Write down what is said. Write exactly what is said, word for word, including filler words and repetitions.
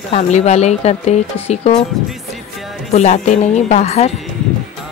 Family वाले ही करते हैं, किसी को बुलाते नहीं बाहर।